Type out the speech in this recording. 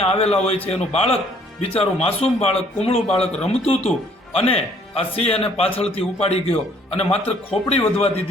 આવેલા હોય છે. એનું બાળક બિચારું માસૂમ બાળક, કુમળું બાળક રમતું હતું અને આ સિંહ એને પાછળથી ઉપાડી ગયો અને માત્ર ખોપડી વધવા દીધી.